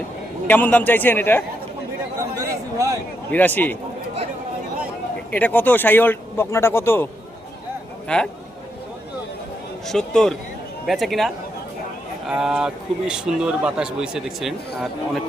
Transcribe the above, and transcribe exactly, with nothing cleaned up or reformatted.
কেমন দাম চাইছেন এটা? বিরাশি। এটা কত? শাহিওয়াল বকনাটা কত? হ্যাঁ, সত্তর। বেচা কিনা? আহ, খুবই সুন্দর বাতাস বইছে দেখছিলেন, আর অনেক।